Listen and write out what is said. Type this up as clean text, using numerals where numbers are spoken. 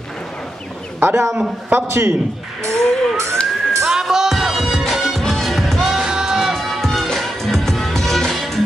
Adam Fabčín.